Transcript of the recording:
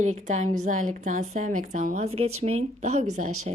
İyilikten, güzellikten, sevmekten vazgeçmeyin. Daha güzel şeyler.